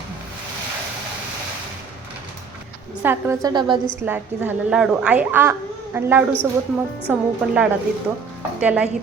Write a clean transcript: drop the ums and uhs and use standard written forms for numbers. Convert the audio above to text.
साखरेचा डबा दिसला की झालं लाडू. आई आ. आणि लाडूसोबत मग समूह पण लाडात येतो, त्यालाही.